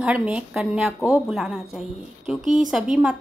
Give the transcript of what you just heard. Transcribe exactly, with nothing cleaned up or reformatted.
घर में कन्या को बुलाना चाहिए, क्योंकि सभी माता।